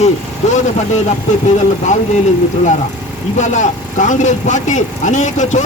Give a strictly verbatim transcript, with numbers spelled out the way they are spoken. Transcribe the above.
దోహదపడ్డే తప్పితే పేదలను బాగు చేయలేదు మిత్రులారా. ఇవాళ కాంగ్రెస్ పార్టీ అనేక చోట్ల.